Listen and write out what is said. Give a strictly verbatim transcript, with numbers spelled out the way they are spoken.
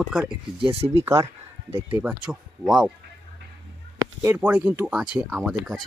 চমৎকার একটি জেসিবি কার দেখতেই পাচ্ছ, ওয়াও। এরপরে কিন্তু আছে আমাদের কাছে।